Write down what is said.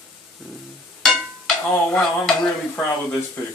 Oh wow, I'm really proud of this picture.